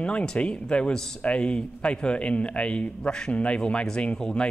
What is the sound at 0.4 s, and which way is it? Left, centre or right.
A man's voice, left.